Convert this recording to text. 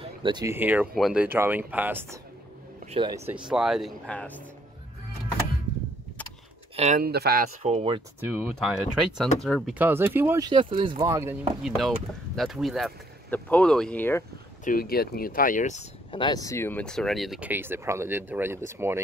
That you hear when they're driving past, or should I say sliding past. And fast forward to Tire Trade Center, because if you watched yesterday's vlog, then you know that we left the Polo here to get new tires, and I assume it's already the case, they probably did already this morning.